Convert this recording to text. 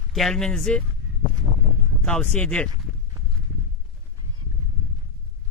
Gelmenizi tavsiye ederim.